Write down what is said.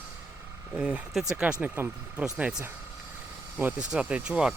ТЦКшник там проснеться. От, і сказати: "Чувак,